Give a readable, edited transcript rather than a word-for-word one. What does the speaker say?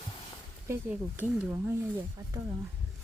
Bây giờ cũng kinh dụng hơi giờ phát rồi.